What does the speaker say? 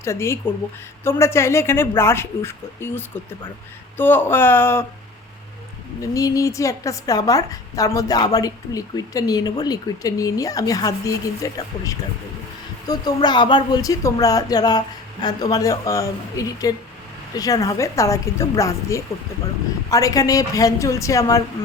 দিয়েই করব। তোমরা চাইলে এখানে ব্রাশ ইউজ করতে পারো। তো নিয়ে নিয়েছি একটা স্ক্রাবার, তার মধ্যে আবার একটু লিকুইডটা নিয়ে নেবো। লিকুইডটা নিয়ে নিয়ে আমি হাত দিয়ে কিন্তু এটা পরিষ্কার করব। তো তোমরা আবার বলছি, তোমরা যারা তোমাদের ইরিটেশন হবে তারা কিন্তু ব্রাশ দিয়ে করতে পারো। আর এখানে ফ্যান চলছে আমার।